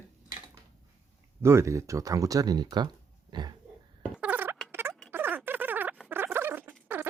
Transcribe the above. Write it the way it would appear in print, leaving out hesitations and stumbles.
넣어야 되겠죠. 당구짜리니까. 예.